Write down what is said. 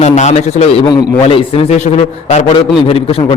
নাম এসেছিলো এবং মোবাইলে SMS এসেছিলো, তারপরেও তুমি ভেরিফিকেশন।